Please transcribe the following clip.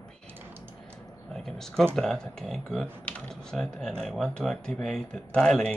I can scope that. Okay, good. Control Z, and I want to activate the tiling.